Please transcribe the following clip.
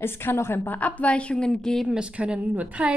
Es kann auch ein paar Abweichungen geben, es können nur Teile